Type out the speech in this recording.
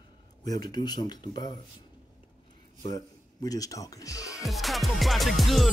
We have to do something about it. But we're just talking. Let's talk about the good.